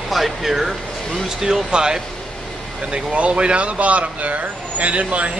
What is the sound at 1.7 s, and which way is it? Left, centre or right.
Speech, centre.